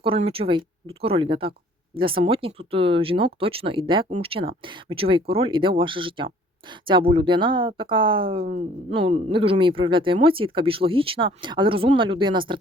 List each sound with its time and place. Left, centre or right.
0.0 s speech: right